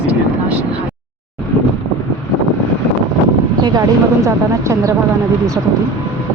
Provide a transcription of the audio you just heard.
हे गाडीमधून जाताना चंद्रभागा नदी दिसत होती.